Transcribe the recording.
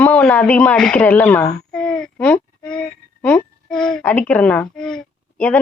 அம்மா உன்னை அதிகமாக அடிக்கிறேன் இல்லைம்மா? ம் ம் அடிக்கிறேண்ணா. எதை?